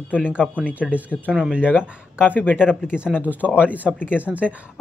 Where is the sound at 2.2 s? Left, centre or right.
Left.